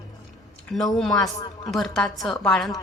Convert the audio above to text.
9 मास भरताच बाळंत.